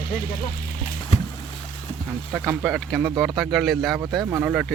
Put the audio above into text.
అంతా అటు కింద దూర తగ్గలేదు, లేకపోతే మన వాళ్ళు అటు.